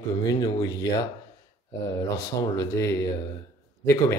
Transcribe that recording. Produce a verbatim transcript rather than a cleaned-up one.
Commune où il y a euh, l'ensemble des, euh, des commerces.